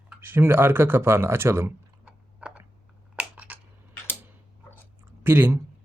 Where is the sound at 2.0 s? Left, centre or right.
Right.